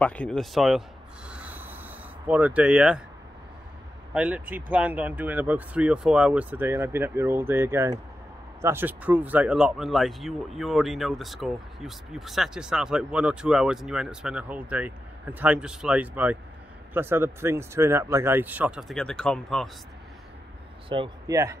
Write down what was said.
Back into the soil. What a day, yeah? I literally planned on doing about 3 or 4 hours today and I've been up here all day again. That just proves like allotment life. You already know the score. You set yourself like 1 or 2 hours and you end up spending a whole day, and time just flies by. Plus other things turn up, like I shot off to get the compost. So yeah.